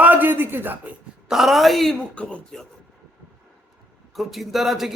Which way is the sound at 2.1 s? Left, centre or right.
Left.